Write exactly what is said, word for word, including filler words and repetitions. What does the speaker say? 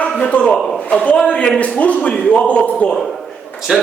Ми то робимо. А договір є між службою і облавтодором. Ще.